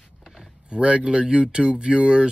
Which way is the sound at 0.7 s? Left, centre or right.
Right.